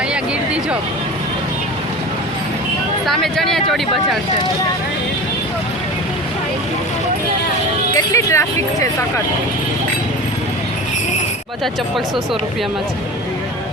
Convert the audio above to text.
અહીંયા ગીર્દી જો, સામે ચણિયા ચોળી બજાર છે. કેટલી ટ્રાફિક છે સખત. બધા ચપ્પલ 100-100 રૂપિયામાં છે.